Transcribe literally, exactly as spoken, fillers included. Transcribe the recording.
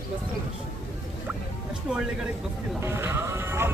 ಬಸ್ಗಳು ಎಷ್ಟು ಹಳ್ಳಿಗಳಿಗೆ ಬಸ್ಸಿಲ್ಲ.